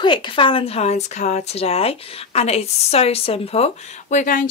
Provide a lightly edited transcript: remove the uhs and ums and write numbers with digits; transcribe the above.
Quick Valentine's card today, and it's so simple. We're going